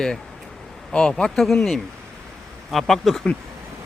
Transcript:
예. 박덕훈님. 아, 박덕훈.